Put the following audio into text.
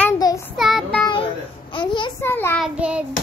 And there's Tatay, and here's a luggage.